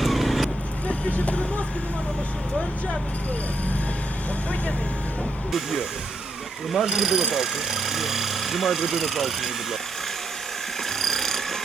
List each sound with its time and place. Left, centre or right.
0.0 s vehicle: centre
1.1 s speech: left
5.5 s speech: centre
10.8 s a sound: centre